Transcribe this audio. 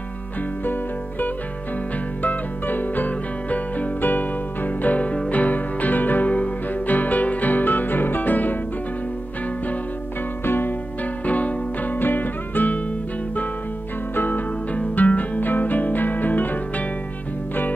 (no speech)